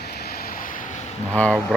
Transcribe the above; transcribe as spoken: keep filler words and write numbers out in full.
Нога.